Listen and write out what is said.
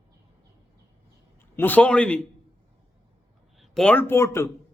Mussolini, Pol Pot.